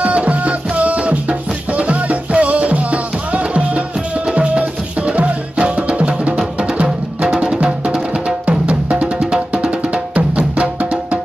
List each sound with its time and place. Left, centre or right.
0.0 s music: right
10.1 s music: right